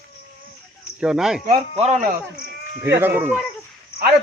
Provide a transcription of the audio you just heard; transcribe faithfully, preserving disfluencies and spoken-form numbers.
কেউ নাই? করো না। ভিডিওটা করুন। আরে।